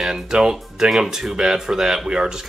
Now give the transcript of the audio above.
And don't ding them too bad for that. We are just